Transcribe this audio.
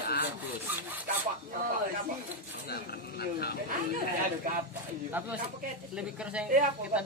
Kapak, kapak, kapak. Ada kapak, iya. Tapi masih lebih keras yang kita.